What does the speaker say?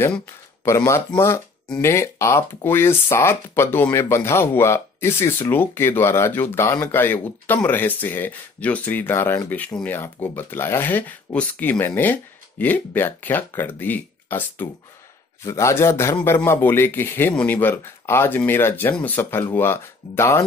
परमात्मा ने आपको ये 7 पदों में बंधा हुआ इस श्लोक के द्वारा जो दान का ये उत्तम रहस्य है जो श्री नारायण विष्णु ने आपको बतलाया है, उसकी मैंने ये व्याख्या कर दी। अस्तु। राजा धर्मवर्मा बोले कि हे मुनिवर, आज मेरा जन्म सफल हुआ। दान।